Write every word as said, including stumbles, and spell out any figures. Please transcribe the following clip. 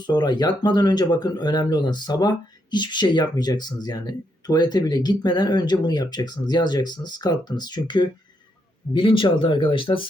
Sonra yatmadan önce, bakın önemli olan, sabah hiçbir şey yapmayacaksınız yani. Tuvalete bile gitmeden önce bunu yapacaksınız. Yazacaksınız, kalktınız. Çünkü bilinçaltı arkadaşlar.